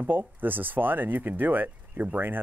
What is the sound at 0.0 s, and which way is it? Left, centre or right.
Speech, right.